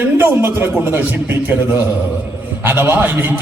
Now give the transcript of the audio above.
എന്റെ ഉമ്മത്തിനെ കൊണ്ട് നശിപ്പിക്കരുത്. അഥവാ എനിക്ക്.